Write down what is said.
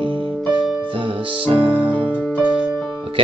The sound.